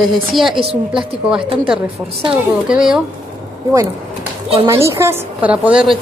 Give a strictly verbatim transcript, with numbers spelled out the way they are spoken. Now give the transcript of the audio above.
Les decía, es un plástico bastante reforzado por lo que veo. Y bueno, con manijas para poder retirar.